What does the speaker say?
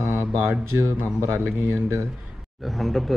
Badge number അല്ലെങ്കിൽ എന്റെ 100.